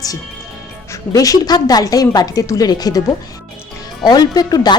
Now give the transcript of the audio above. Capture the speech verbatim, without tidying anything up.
বেশিরভাগ ডালটাই আমি বাটিতে তুলে রেখে দেবো। অল্প একটু ডাল।